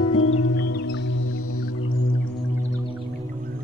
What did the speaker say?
(no speech)